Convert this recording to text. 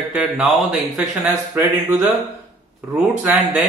Now the infection has spread into the roots and then